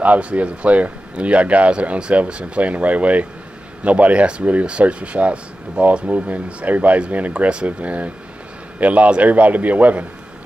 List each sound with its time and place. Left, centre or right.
0.0 s a man's voice: right